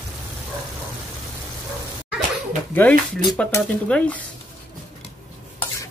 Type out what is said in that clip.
At guys, lipat natin to guys.